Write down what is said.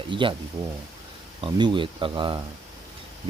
이게 아니고 미국에 있다가.